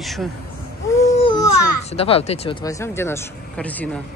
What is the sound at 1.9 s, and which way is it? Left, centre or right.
Speech, left.